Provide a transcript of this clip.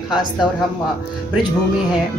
खास तौर हम ब्रज भूमि है।